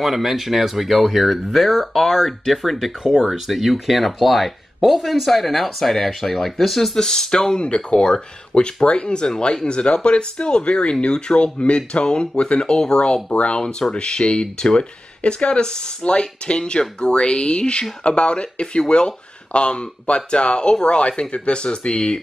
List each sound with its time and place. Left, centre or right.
0.0 s speech: centre
7.0 s speech: centre